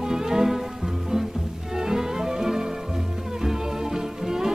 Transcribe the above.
(no speech)